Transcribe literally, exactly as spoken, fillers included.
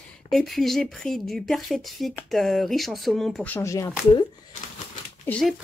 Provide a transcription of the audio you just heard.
Et puis j'ai pris du Perfect Fit euh, riche en saumon pour changer un peu. J'ai